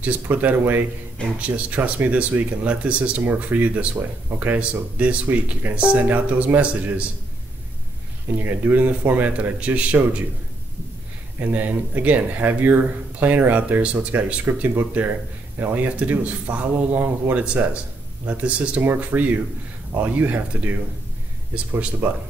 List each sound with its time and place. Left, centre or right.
0.0 s speech: right
8.4 s speech: right
11.3 s speech: right